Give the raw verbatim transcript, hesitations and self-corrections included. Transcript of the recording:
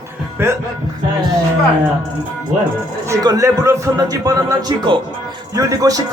배 자, 뭐야 이거? 이거 랩으로 선단지 바나나 치고 열리고 싶고.